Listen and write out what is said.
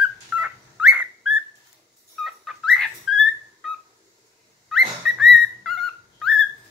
(no speech)